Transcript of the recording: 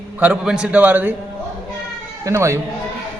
கருப்பு பென்சில்கிட்ட வாரது என்ன வாயு?